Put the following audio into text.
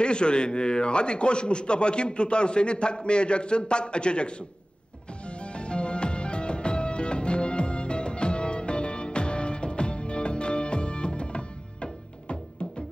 Şey söyleyin, hadi koş Mustafa, kim tutar seni, takmayacaksın, tak açacaksın.